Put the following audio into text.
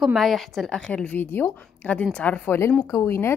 معايا حتى لآخر الفيديو غادي نتعرفوا على المكونات.